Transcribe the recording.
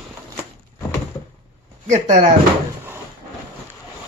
Get that out of here.